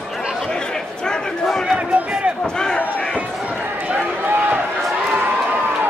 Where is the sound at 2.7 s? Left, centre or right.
Left.